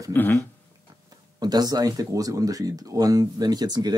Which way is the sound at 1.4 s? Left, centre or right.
Right.